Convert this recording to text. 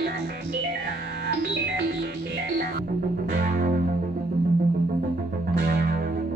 (no speech)